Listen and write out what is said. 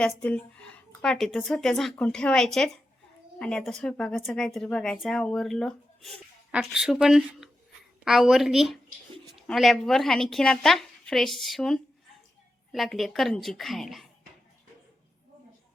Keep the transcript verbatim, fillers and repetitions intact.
असतील पाटीतच होत्या, झाकून ठेवायचेत. आणि आता स्वयंपाकाचं काहीतरी बघायचं. आवरलं, अक्षू पण आवरली आल्यावर. आणखीन आता फ्रेश होऊन लागली करंजी खायला.